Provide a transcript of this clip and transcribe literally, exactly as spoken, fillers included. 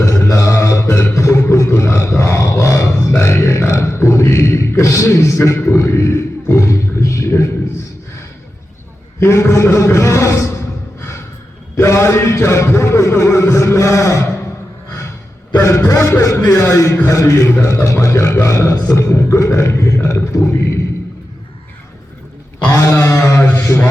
धरला तर फोटोतून आता आवाज नाही येणार. पोरी, कशी आहेस ग पोरी? पोरी, कशी आहेस? एखादा घास त्या आईच्या फोटो जवळ धरला तर फोटोतली आई खाली येऊन आता माझ्या गालाचं मुख नाही घेणार. पोरी, आला. श्वास.